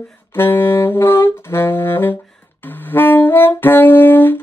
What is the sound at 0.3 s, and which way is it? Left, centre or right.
Saxophone, left.